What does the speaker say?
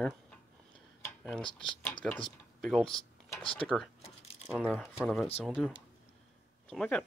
And it's got this big old sticker on the front of it, so we'll do something like that.